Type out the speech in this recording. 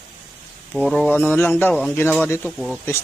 Puro ano na lang daw ang ginawa dito, puro test.